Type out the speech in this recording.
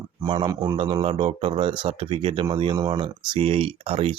മണം ഉണ്ടെന്നുള്ള ഡോക്ടറുടെ സർട്ടിഫിക്കറ്റ് മതിയെന്നുമാണ് CI അറിയിച്ചത്.